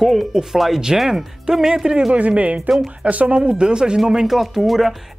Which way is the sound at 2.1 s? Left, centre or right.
Right.